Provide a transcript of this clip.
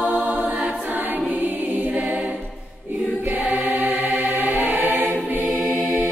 All that I needed, you gave me.